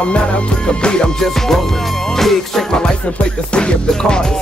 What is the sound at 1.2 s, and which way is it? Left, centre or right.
Music, centre.